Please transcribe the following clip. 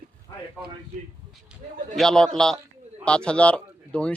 या लॉटला 5200.